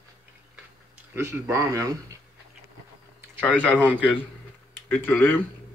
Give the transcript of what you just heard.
This is bomb, young. Try this at home, kids. Eat to live.